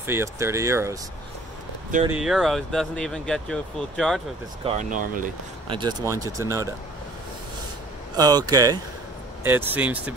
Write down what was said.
Fee of 30 euros. 30 euros doesn't even get you a full charge with this car normally. I just want you to know that. Okay, it seems to